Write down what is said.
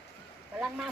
กำลังมา